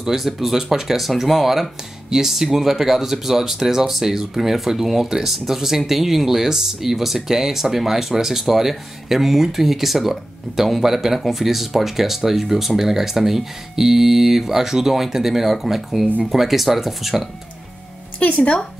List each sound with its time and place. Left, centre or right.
0.0 s speech: centre
18.2 s a woman's voice: left